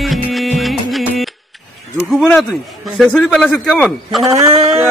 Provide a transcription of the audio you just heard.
ঝুঁকবো না তুই, শেষুরি পেলাসিত কেমন?